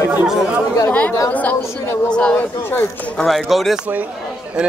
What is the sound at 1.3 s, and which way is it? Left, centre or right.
A woman's voice, left.